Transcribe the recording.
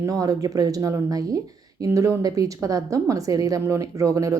ఎన్నో ఆరోగ్య ప్రయోజనాలు ఉన్నాయి. ఇందులో ఉండే పీచు పదార్థం మన శరీరంలోని రోగనిరోధక.